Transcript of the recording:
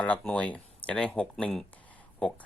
หลักหน่วยจะได้ 6 1 6